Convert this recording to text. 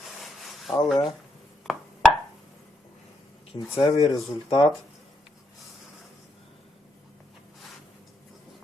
Але кінцевий результат.